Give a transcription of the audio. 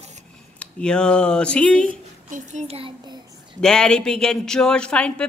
Yeah, see? This is others. Daddy Pig and George find.